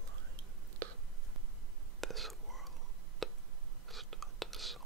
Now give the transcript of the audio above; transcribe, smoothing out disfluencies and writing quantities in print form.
Lines. This world starts.